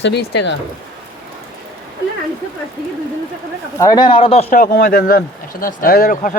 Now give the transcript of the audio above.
120 টাকা। আরে নেন, আরো 10 টাকা কমাই দেন, যান। 110 টাকা। এই খসা।